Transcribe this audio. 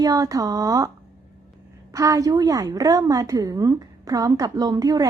ย่อท้อ พายุใหญ่เริ่มมาถึง พร้อมกับลมที่แร